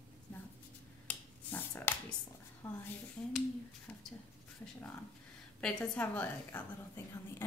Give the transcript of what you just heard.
It's not set up to be slide in, you have to push it on. But it does have like a little thing on the